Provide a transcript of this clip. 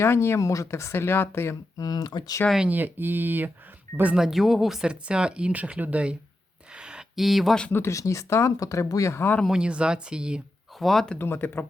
Можете вселяти отчаяння і безнадьогу в серця інших людей. І ваш внутрішній стан потребує гармонізації. Хватить думати про